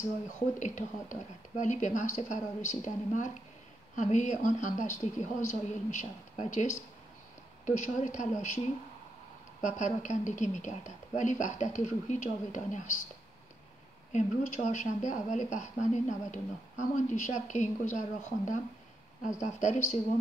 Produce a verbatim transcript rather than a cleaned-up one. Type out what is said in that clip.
اعضای خود اتحاد دارد، ولی به محض فرارسیدن مرگ همه آن همبستگی ها زایل می شود و جسم دچار تلاشی و پراکندگی می گردد، ولی وحدت روحی جاودانه است. امروز چهارشنبه اول بهمن نود و نه. همان دیشب که این گذر را خواندم از دفتر سوم.